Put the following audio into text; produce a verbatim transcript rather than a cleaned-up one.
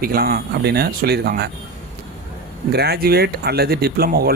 விண்ணப்பிக்கலாம் அப்படின்னு சொல்லியிருக்காங்க. கிராஜுவேட் அல்லது டிப்ளமோ.